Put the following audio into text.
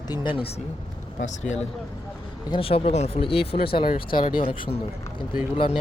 তিনটা নিছি 5 রিয়ালে। এখানে সব রকমের ফুল, এই ফুলের চারাটি অনেক সুন্দর, কিন্তু এগুলা।